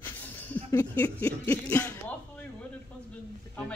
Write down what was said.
Be my lawfully wedded husband.